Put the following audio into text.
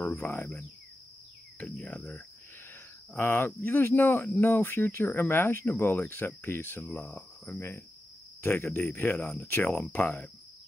We're vibing together. There's no future imaginable except peace and love. I mean, take a deep hit on the chillum pipe.